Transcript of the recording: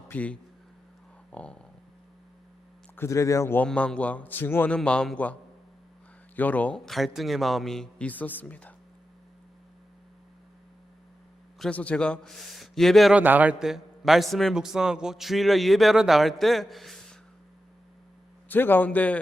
깊이 그들에 대한 원망과 증오하는 마음과 여러 갈등의 마음이 있었습니다. 그래서 제가 예배하러 나갈 때, 말씀을 묵상하고 주일날 예배하러 나갈 때 제 가운데